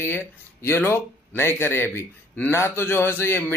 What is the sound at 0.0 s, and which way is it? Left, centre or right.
Speech, left.